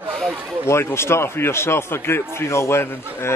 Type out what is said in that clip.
Whyde, we'll start off with yourself, a great 3-0 win.